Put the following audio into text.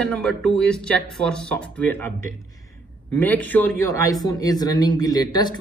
Number 2 is check for software update. Make sure your iPhone is running the latest